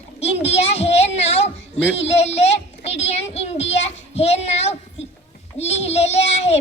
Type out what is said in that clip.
India हे नाव लिहिलेले, made in India हे नाव लिहिलेले आहे.